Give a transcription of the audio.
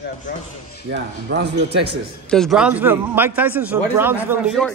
Yeah, Brownsville. Yeah, in Brownsville, Texas. Does Brownsville, Mike Tyson's from Brownsville, New York.